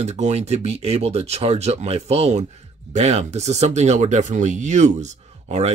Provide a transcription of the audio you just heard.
Going to be able to charge up my phone. Bam, this is something I would definitely use. All right.